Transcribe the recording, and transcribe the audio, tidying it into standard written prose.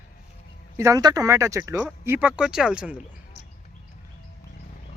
ఇదంతా టొమాటో చెట్లు, ఈ పక్క వచ్చి అలసందలు.